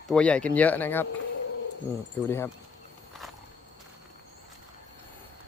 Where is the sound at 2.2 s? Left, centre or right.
Centre.